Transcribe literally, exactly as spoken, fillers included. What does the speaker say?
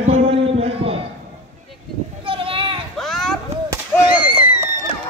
একবার বাড়ি হতো, একবার।